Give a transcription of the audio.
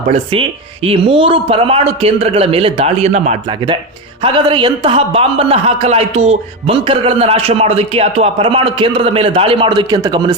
ಬಳಸಿ ಈ ಮೂರು ಪರಮಾಣು ಕೇಂದ್ರಗಳ ಮೇಲೆ ದಾಳಿಯನ್ನ ಮಾಡಲಾಗಿದೆ. ಹಾಗಾದರೆ ಎಂತಹ ಬಾಂಬನ್ನು ಹಾಕಲಾಯಿತು ಬಂಕರ್ಗಳನ್ನು ನಾಶ ಮಾಡೋದಕ್ಕೆ ಅಥವಾ ಪರಮಾಣು ಕೇಂದ್ರದ ಮೇಲೆ ದಾಳಿ ಮಾಡೋದಕ್ಕೆ ಅಂತ ಗಮನಿಸ.